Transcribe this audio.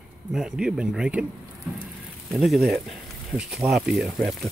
Mountain Dew I've been drinking. And look at that. There's tilapia wrapped up.